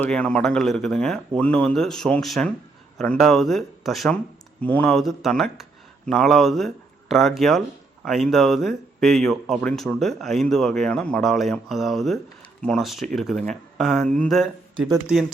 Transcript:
வகையான மடங்கள் இருக்குதுங்க. ஒன்று வந்து சோங்ஷன், ரெண்டாவது தஷம், மூணாவது தனக், நாலாவது ட்ராக்யால், ஐந்தாவது பேயோ அப்படின்னு சொல்லிட்டு 5 வகையான மடாலயம், அதாவது மொனாஸ்ட்ரி இருக்குதுங்க. இந்த திபெத்தியன்.